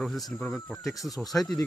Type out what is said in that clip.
Hills Environment Protection Society-ni.